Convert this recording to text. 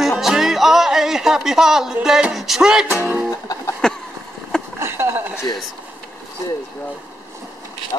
G-R-A, happy holiday trick! Cheers. Cheers, bro.